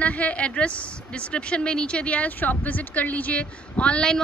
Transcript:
है। Address description में नीचे दिया है, शॉप विजिट कर लीजिए। ऑनलाइन।